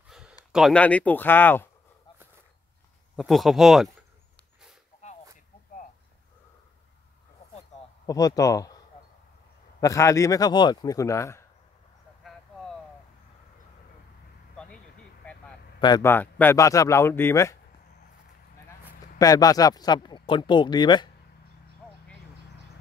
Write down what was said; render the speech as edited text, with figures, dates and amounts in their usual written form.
ก่อนหน้านี้ปลูกข้าว มาปลูกข้าวโพด ข้าวออกเสร็จปุ๊บก็ ปลูกข้าวโพดต่อ ข้าวโพดต่อ ราคาดีไหมข้าวโพดนี่คุณนะ ราคาก็ ตอนนี้อยู่ที่8 บาท 8 บาท8 บาทสำหรับเราดีไหม อะไรนะ 8 บาทสำหรับคนปลูกดีไหม ก็โอเคอยู่